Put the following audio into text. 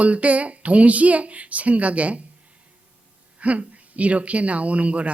때 동시에 생각에 이렇게 나오는 거라.